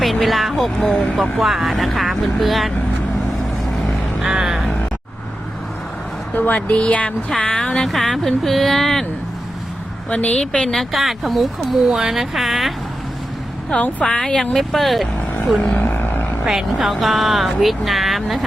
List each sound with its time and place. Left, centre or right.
0.0 s speech: centre
1.1 s speech: centre
4.2 s music: centre
6.3 s speech: left; by 9.0 s centre
10.1 s speech: left
10.8 s speech: centre
14.0 s speech: centre
15.8 s vehicle: left
16.5 s speech: centre